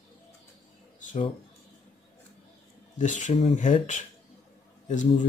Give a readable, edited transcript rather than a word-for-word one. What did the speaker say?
So this trimming head is moving.